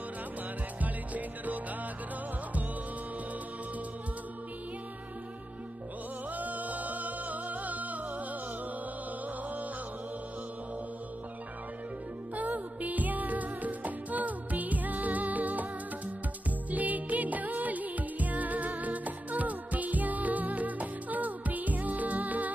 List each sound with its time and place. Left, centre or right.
0.7 s music: right
6.3 s music: right
12.4 s music: right